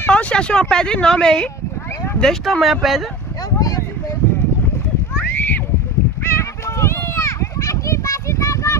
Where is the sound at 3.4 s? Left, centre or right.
Left.